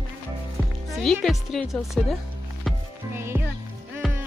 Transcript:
С Викой встретился, да?